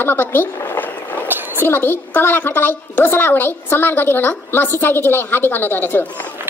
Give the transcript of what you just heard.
धर्मपत्नी श्रीमती कमला खड्कालाई दोसला ओढाई सम्मान गरिदिनु हुन म शिक्षाज्यूलाई हार्दिक अनुरोध गर्दछु।